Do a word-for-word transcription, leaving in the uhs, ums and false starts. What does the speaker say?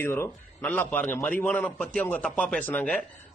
வரும், நல்லா பாருங்க. மதிவாணனை பத்தி அவங்க தப்பா பேசுனாங்க.